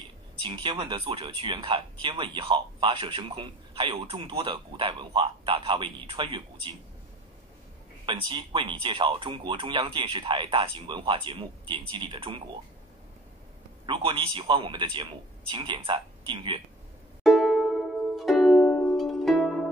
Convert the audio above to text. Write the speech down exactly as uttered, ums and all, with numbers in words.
请天问的作者屈原看天问一号发射升空，还有众多的古代文化大咖为你穿越古今。本期为你介绍中国中央电视台大型文化节目《典籍里的中国》。如果你喜欢我们的节目，请点赞、订阅。